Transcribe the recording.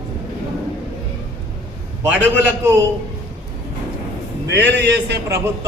బడుగులకు మేలు చేసే ప్రభుత్వం.